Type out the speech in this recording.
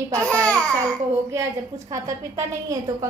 पाता है। 1 साल को हो गया, जब कुछ खाता पीता नहीं है तो।